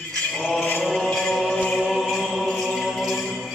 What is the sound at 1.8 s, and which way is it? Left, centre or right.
Music, centre.